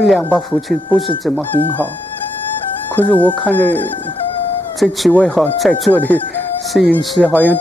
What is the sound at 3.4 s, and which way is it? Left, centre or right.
Speech, left.